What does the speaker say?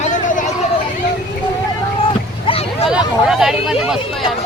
बघा, घोडा गाडीमध्ये बसलोय आम्ही.